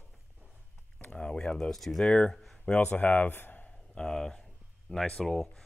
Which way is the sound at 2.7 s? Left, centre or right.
Left.